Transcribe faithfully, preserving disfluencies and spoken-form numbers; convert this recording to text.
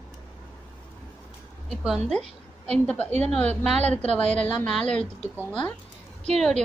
இப்போ வந்து இந்த இதன் மேலே இருக்கிற வயரெல்லாம் மேலே இழுத்துட்டுக்கோங்க. கீழே.